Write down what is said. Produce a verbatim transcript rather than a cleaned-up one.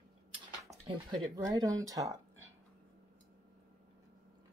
And put it right on top.